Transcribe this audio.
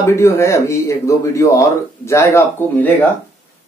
Video है, अभी एक दो वीडियो और जाएगा, आपको मिलेगा।